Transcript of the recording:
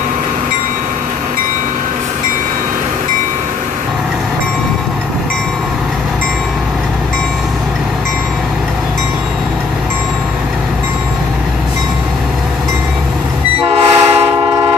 (no speech)